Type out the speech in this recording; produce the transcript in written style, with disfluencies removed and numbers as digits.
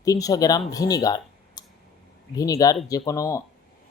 300 গ্রাম vinegar. Vinegar যে কোনো।